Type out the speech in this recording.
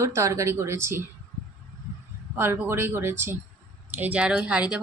তরকারি করেছি, অল্প করেই করেছি। এই যার ওই হাঁড়িতে।